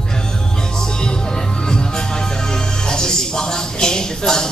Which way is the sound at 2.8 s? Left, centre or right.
Left.